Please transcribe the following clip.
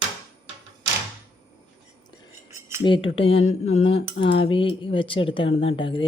Beetroot ഞാൻ ഒന്ന് ആവി വെച്ചെടുത്താണ് കേട്ടോ.